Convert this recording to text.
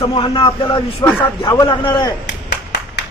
समूहांना आपल्याला विश्वासात घ्यावं लागणार आहे.